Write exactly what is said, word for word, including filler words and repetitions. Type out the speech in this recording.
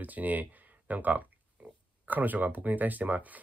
うちに、なんか、彼女が僕に対して、まあ、